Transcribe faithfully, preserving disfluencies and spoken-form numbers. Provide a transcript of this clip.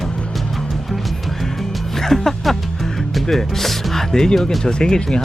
근데 아, 내 기억엔 저 세 개 중에.